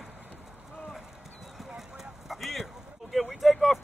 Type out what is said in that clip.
Here. Okay, we take off.